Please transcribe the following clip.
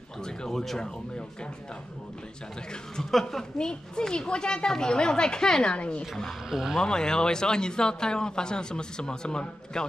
这个我没有 get 到，我等一下再看。你自己国家到底有没有在看啊？你？我妈妈也会说，啊，你知道台湾发生了什么什么什么高。